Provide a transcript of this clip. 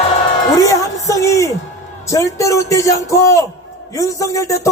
우리 함성이 절대로 떼지 않고 윤석열 대통령.